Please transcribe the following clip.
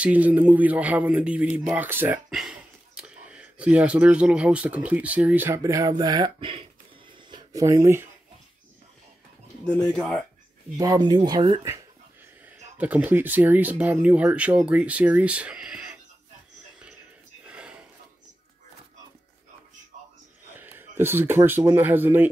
Scenes in the movies I'll have on the DVD box set. So yeah, so there's Little House, the complete series. Happy to have that. Finally. Then I got Bob Newhart, the complete series. Bob Newhart Show, great series. This is, of course, the one that has the